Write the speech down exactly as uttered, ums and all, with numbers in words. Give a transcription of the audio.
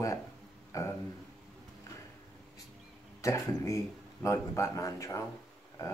Wet. Um, it's definitely like the Batman trowel.